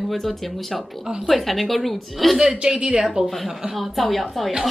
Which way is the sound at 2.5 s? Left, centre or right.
Right.